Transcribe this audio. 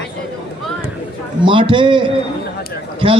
মাঠে খেলা।